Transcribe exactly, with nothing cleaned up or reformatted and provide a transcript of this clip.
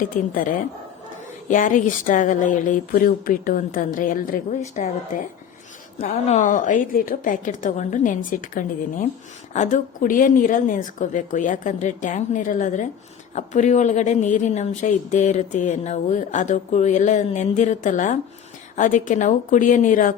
ತಿಂತಾರೆ. ಯಾರಿಗಿಷ್ಟ ಆಗಲ್ಲ ಹೇಳಿ? ಪುರಿ ಉಪ್ಪಿಟ್ಟು ಅಂತಂದರೆ ಎಲ್ರಿಗೂ ಇಷ್ಟ ಆಗುತ್ತೆ. ನಾನು ಐದು ಲೀಟ್ರ್ ಪ್ಯಾಕೆಟ್ ತೊಗೊಂಡು ನೆನೆಸಿಟ್ಕೊಂಡಿದ್ದೀನಿ. ಅದು ಕುಡಿಯೋ ನೀರಲ್ಲಿ ನೆನೆಸ್ಕೋಬೇಕು. ಯಾಕಂದರೆ ಟ್ಯಾಂಕ್ ನೀರಲ್ಲಾದರೆ ಆ ಪುರಿ ಒಳಗಡೆ ನೀರಿನ ಅಂಶ ಇದ್ದೇ ಇರುತ್ತೆ. ನಾವು ಅದು ಕು ಎಲ್ಲ ನೆಂದಿರುತ್ತಲ್ಲ, ಅದಕ್ಕೆ ನಾವು ಕುಡಿಯೋ ನೀರು.